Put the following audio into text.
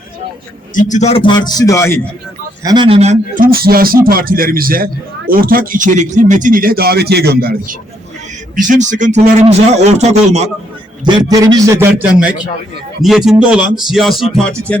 İktidar partisi dahil hemen hemen tüm siyasi partilerimize ortak içerikli metin ile davetiye gönderdik. Bizim sıkıntılarımıza ortak olmak, dertlerimizle dertlenmek niyetinde olan siyasi parti.